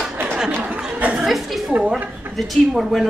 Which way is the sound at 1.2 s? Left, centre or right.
Centre.